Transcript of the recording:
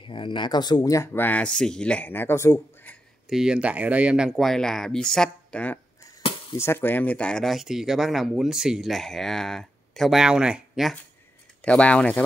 Ná cao su nhá, và xỉ lẻ ná cao su. Thì hiện tại ở đây em đang quay là bi sắt đó. Bi sắt của em hiện tại ở đây thì các bác nào muốn xỉ lẻ theo bao này nhá, theo bao này các.